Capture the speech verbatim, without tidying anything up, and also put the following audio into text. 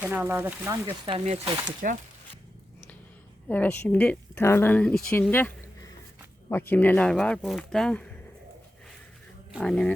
Kenarlarda falan göstermeye çalışacağım. Evet, şimdi tarlanın içinde bakayım neler var burada. Annemin.